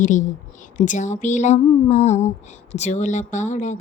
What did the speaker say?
జాబిలమ్మ జోలపాడగా.